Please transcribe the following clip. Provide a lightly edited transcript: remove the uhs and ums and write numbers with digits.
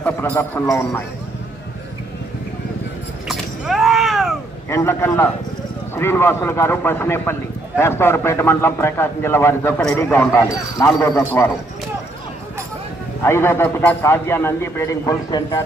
ప్రదర్శనలో ఉన్నాయి. ఎండ్లకండ్ల శ్రీనివాసులు గారు, బసినేపల్లి, బేస్తవారపేట మండలం, ప్రకాశం జిల్లా వారి జత రెడీగా ఉండాలి. నాలుగో జత వారు. ఐదో జతగా Kavya Nandi breeding bull centre.